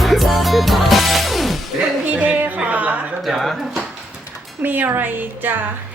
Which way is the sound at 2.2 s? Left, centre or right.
Right.